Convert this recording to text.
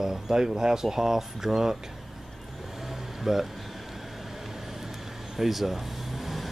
David Hasselhoff drunk, but he's a.